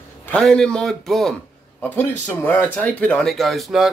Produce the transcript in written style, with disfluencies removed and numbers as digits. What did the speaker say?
Pain in my bum. I put it somewhere, I tape it on, it goes, no,